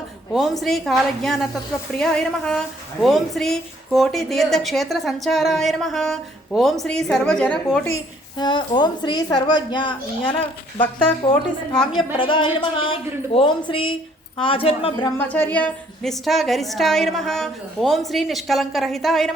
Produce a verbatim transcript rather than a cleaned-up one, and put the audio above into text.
ఓం శ్రీ కాలజ్ఞానతత్వప్రియాయ నమః. ఓం శ్రీ కోటి తీర్థక్షేత్ర సంచారాయ నమః. ఓం శ్రీ సర్వజన కోటి ఓం శ్రీ సర్వజ్ఞ జ్ఞాన భక్త కోటి కామ్యప్రదాయ నమః. ఓం శ్రీ ఆజన్మ బ్రహ్మచర్య నిష్ఠాగరిష్టాయ నమః. ఓం శ్రీ నిష్కలంకరహితాయ నమః.